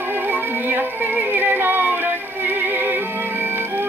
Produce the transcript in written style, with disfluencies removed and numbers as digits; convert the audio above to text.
Ja teile laulan siis.